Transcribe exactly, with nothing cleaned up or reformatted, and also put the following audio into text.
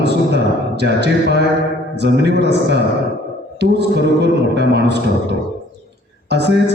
सुद्धा ज्याचे पाय जमिनीवर असतात तोच खरोखर मोठा माणूस ठरतो. असेच.